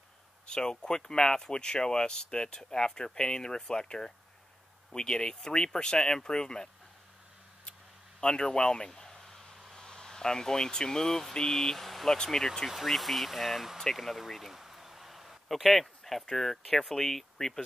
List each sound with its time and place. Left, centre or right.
0.5 s speech: centre
8.2 s speech: left; by 13.7 s centre
13.9 s a sound: centre
16.3 s speech: centre